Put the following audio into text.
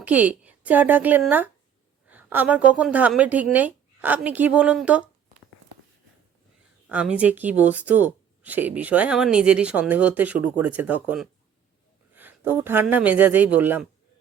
কি চা ডাকলেন না? আমার কখন থামবে ঠিক নেই। আপনি কি বলুন তো? আমি যে কি বস্তু সে বিষয়ে আমার নিজেরই সন্দেহ হতে শুরু করেছে তখন। তবু ঠান্ডা মেজাজেই বললাম,